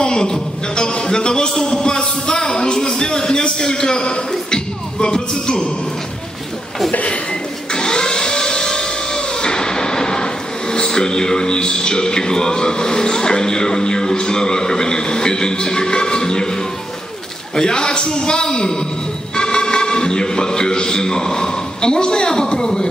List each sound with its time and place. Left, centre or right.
0.0 s a man's voice: left
6.9 s speech: left
7.7 s a sound: left
17.6 s a man's voice: left
19.3 s music: left